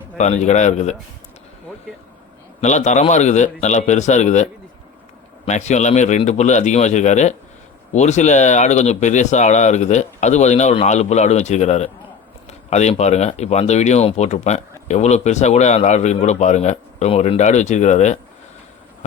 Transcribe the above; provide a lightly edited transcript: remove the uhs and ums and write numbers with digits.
15 கடை இருக்குது. நல்லா தரமாக இருக்குது, நல்லா பெருசாக இருக்குது. மேக்ஸிமம் எல்லாமே 2 புல்லு அதிகமாக வச்சுருக்காரு. ஒரு சில ஆடு கொஞ்சம் பெருசாக ஆடாக இருக்குது. அது பார்த்திங்கன்னா ஒரு 4 புல்லு ஆடும் வச்சுருக்கிறாரு. அதையும் பாருங்கள். இப்போ அந்த வீடியோ போட்டிருப்பேன். எவ்வளோ பெருசாக கூட அந்த ஆடு இருக்குன்னு கூட பாருங்கள். ரொம்ப 2 ஆடு வச்சுருக்கிறாரு.